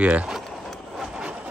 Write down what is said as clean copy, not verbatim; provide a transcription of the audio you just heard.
Kìa.